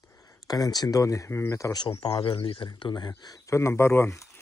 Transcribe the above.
Kan en chhin dawn a ni, meter 15 vel a nih ka ring tunah hian. Chuan number 1.